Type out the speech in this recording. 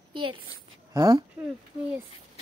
Yes. হ্যাঁ? Yes.